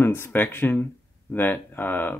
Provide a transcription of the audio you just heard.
Inspection that